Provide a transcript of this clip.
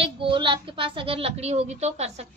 एक गोल आपके पास अगर लकड़ी होगी तो कर सकते।